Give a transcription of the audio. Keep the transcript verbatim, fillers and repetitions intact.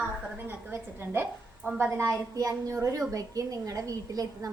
Offer നിങ്ങൾക്ക് വെച്ചിട്ടുണ്ട്. ഒമ്പതിനായിരത്തി അഞ്ഞൂറ് രൂപയ്ക്ക് നിങ്ങളുടെ വീട്ടിലെത്തി.